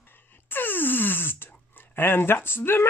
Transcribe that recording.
And that's the